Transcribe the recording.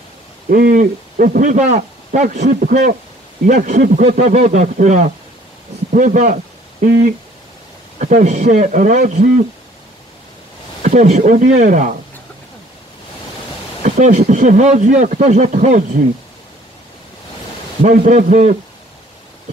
I upływa tak szybko, jak szybko ta woda, która spływa i ktoś się rodzi, ktoś umiera. Ktoś przychodzi, a ktoś odchodzi. Moi drodzy,